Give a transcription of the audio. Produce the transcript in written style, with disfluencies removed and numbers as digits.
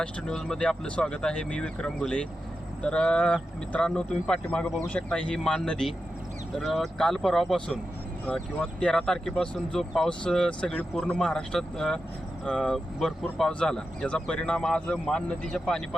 महाराष्ट्र न्यूजमध्ये आपलं स्वागत आहे. मी विक्रम घुले. तर मित्रांनो, तुम्ही पाठीमागं बघू शकता ही मान नदी. तर काल परवापासून किंवा 13 तारखेपासून जो पाऊस सगळी पूर्ण महाराष्ट्रात भरपूर पाऊस झाला, त्याचा परिणाम आज मान नदीच्या पाणी.